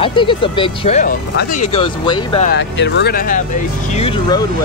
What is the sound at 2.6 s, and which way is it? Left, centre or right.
Speech, left.